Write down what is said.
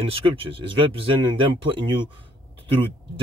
In the scriptures. It's representing them putting you through